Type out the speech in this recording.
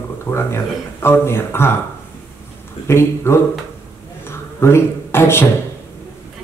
थोड़ा नियर और नियर, हाँ, ready, roll, rolling, action.